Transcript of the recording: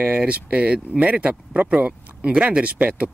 Merita proprio un grande rispetto.